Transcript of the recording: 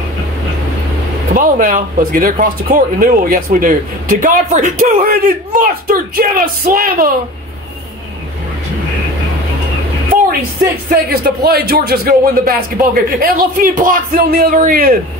Come on now. Let's get it across the court to Newell. Yes, we do. To Godfrey. Two-handed mustard Gemma Slammer. 46 seconds to play. Georgia's going to win the basketball game. And Lafayette blocks it on the other end.